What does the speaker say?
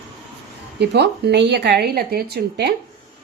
இப்போது நெய்யை கையில் தேய்ச்சுன்ட்டேன்.